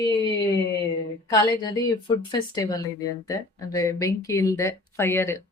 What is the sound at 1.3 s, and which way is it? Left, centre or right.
Speech, centre.